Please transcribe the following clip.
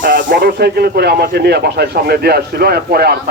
Motor সাইকেলে করে আমাকে নিয়ে বাসার সামনে দিয়ে আসছিল। এরপরে আর।